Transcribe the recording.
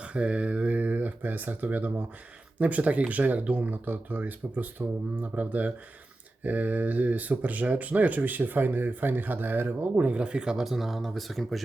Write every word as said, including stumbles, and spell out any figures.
F P S-ach, to wiadomo. No i przy takiej grze jak Doom, no to, to jest po prostu naprawdę super rzecz. No i oczywiście fajny, fajny H D R, ogólnie grafika bardzo na, na wysokim poziomie.